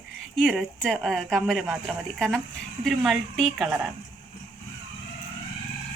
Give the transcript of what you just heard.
ഈ ഒരൊറ്റ കമ്മൽ മാത്രം മതി. കാരണം ഇതൊരു മൾട്ടി കളറാണ്.